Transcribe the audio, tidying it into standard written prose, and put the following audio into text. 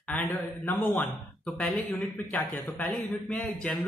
And number 1, तो पहले unit में क्या किया, तो पहले यूनिट में जनरल।